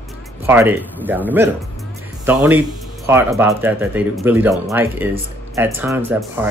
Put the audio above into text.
Part it down the middle. The only part about that that they really don't like is at times that part